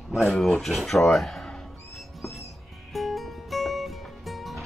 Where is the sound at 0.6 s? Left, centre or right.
Centre.